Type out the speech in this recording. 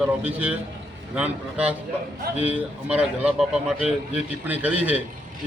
ઓફિસે જ્ઞાન પ્રકાશ જે અમારા જલા બાપા માટે જે ટિપ્પણી કરી છે.